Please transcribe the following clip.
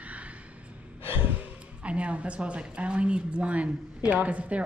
I know, that's why I was like, I only need one. Yeah. Because if they're